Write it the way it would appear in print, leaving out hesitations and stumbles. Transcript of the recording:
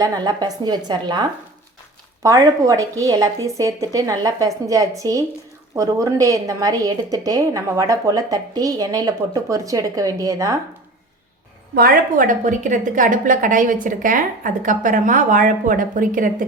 நல்லா பிசைஞ்சு வச்சிடலாம். வாழைப்பூ வடைக்கு எல்லாத்தையும் சேர்த்துட்டு நல்லா பிசைஞ்சாச்சு. ஒரு உருண்டையை இந்த மாதிரி எடுத்துட்டு நம்ம வடை போல் தட்டி எண்ணெயில் போட்டு பொரித்து எடுக்க வேண்டியதான். வாழைப்பூ வடை பொரிக்கிறதுக்கு அடுப்பில் கடாய் வச்சுருக்கேன். அதுக்கப்புறமா வாழைப்பூ வடை பொரிக்கிறதுக்கு.